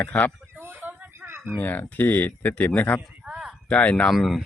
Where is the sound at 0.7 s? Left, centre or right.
Right.